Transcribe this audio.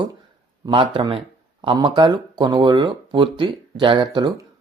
మాత్రమే. అమ్మకాలు కొనుగోలులో పూర్తి జాగ్రత్తలు.